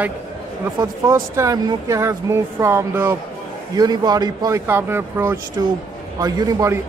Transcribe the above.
For the first time, Nokia has moved from the unibody polycarbonate approach to a unibody